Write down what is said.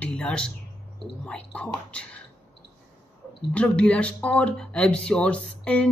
Dealers, oh my god, drug dealers और abusers and।